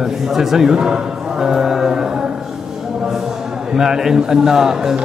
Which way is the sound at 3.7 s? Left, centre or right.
Centre.